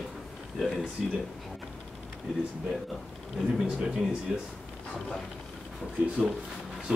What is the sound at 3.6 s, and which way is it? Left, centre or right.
Speech, centre.